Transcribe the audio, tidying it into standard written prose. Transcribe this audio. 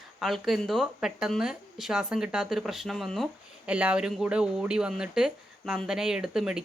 ആൾക്ക് എന്തോ പെട്ടെന്ന് ശ്വാസം കിട്ടാത്തൊരു പ്രശ്നം വന്നു. എല്ലാവരും കൂടെ ഓടി വന്നിട്ട് നന്ദനെ എടുത്ത്.